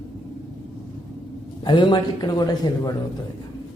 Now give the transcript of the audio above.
అవే మాటలు ఇక్కడ కూడా చెల్లుబాటు అవుతాయి.